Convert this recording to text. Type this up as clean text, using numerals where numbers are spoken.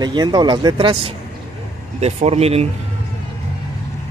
Leyenda o las letras de Ford, miren.